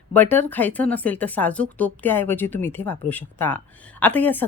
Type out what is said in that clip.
Butter खायचं नसेल तर साजूक तूप त्याऐवजी तुम्ही इथे वापरू शकता. आता या.